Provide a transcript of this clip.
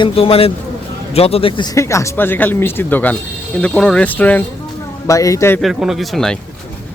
কিন্তু মানে যত দেখতেছি আশপাশে খালি মিষ্টির দোকান, কিন্তু কোনো রেস্টুরেন্ট বা এই টাইপের কোনো কিছু নাই।